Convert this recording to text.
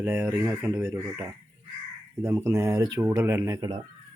Layering ഒക്കെ ഉണ്ട് വരുള്ളൂ കേട്ടോ. ഇത് നമുക്ക് നേരെ ചൂടുള്ള എണ്ണയൊക്കെ ഇടാം.